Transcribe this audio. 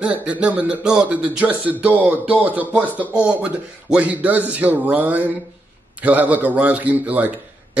The dresser door, to bust the on. What he does is he'll rhyme. He'll have like a rhyme scheme, like.